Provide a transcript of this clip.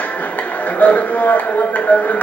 Entonces, ¿cómo vas a aguantar tanto?